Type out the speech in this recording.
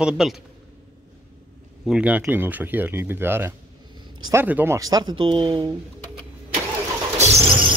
For the belt. We're gonna clean also here a little bit the area. Start it, Omar. Start it to.